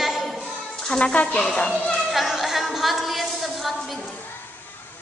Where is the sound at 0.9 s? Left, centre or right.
Left.